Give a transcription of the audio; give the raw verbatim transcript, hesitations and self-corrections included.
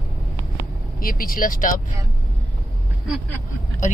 ये पिछला स्टॉप। और।